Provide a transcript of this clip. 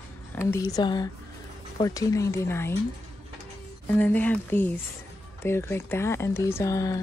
And these are $14.99. And then they have these. They look like that, and these are